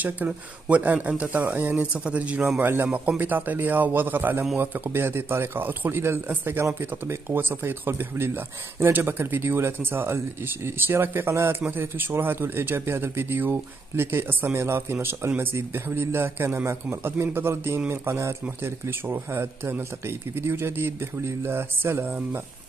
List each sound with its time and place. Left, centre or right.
0.3 s speech: centre